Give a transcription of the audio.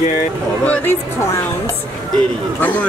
Who are these clowns? Idiot.